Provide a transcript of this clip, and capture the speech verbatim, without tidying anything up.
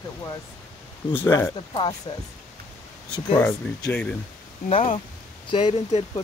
It was. Who's that? Trust the process. Surprise me, Jaden. No, Jaden did put.